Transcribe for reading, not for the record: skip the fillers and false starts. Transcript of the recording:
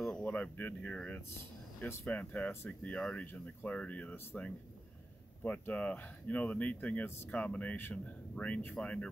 What I've did here, it's fantastic, the yardage and the clarity of this thing. But you know, the neat thing is this combination rangefinder.